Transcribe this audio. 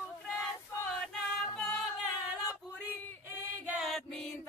Kreszporná Pavel a puri, éget, mint.